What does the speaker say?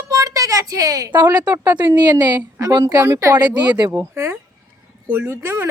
পড়তে গেছে। তাহলে তোরটা তুই নিয়ে নে, বোনকে আমি পরে দিয়ে দেবো। হ্যাঁ, হলুদ নেবো।